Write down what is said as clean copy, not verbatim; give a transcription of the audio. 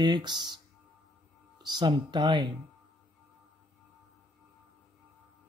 Takes some time.